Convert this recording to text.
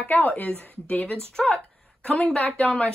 Out is David's truck coming back down my